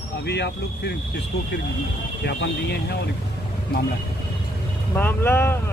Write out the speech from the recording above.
अभी आप लोग फिर किसको फिर ज्ञापन दिए हैं और मामला? मामला।